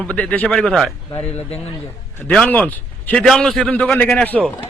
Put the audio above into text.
দেশের বাড়ি কোথায়? বাড়ি হলো দেওয়ানগঞ্জ। দেওয়ানগঞ্জ। সেই দেওয়ানগঞ্জ থেকে তুমি দোকান এখানে আসছো?